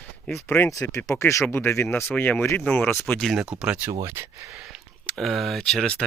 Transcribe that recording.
І, в принципі, поки що буде він на своєму рідному розподільнику працювати. Через те,